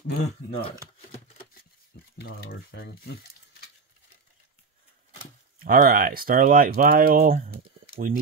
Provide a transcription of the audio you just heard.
Not our thing. All right, Starlight Vial. We